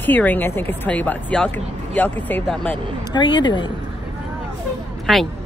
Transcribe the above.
Key ring, I think, is 20 bucks. Y'all could save that money. How are you doing? Hi.